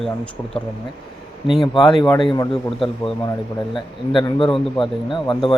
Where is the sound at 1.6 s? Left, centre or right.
Left.